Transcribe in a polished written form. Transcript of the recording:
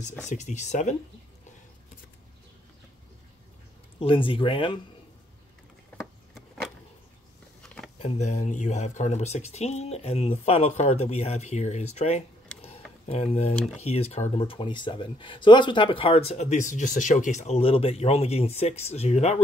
67. Lindsey Graham. And then you have card number 16. And the final card that we have here is Trey. And then he is card number 27. So that's what type of cards. This is just to showcase a little bit. You're only getting 6, so you're not